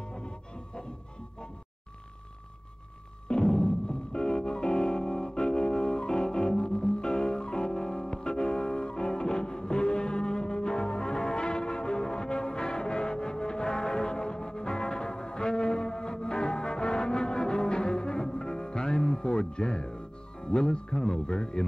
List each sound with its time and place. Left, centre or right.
3.3 s music: left